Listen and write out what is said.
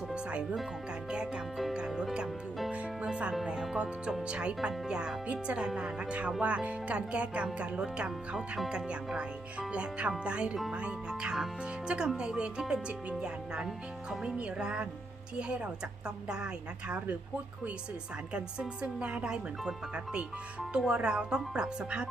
งสัยเรื่องของการแก้กรรมของการลดกรรมอยู่ เมื่อฟังแล้วก็จงใช้ปัญญาพิจารณานะคะว่าการแก้กรรมการลดกรรมเขาทำกันอย่างไร และทำได้หรือไม่นะคะ เจ้ากรรมนายเวรที่เป็นจิตวิญญาณนั้น เขาไม่มีร่างที่ให้เราจับต้องได้นะคะ หรือพูดคุยสื่อสารกันซึ่งหน้าได้เหมือนคนปกติ ตัวเราต้องปรับสภาพ